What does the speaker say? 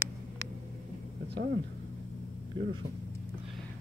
It's on. Beautiful.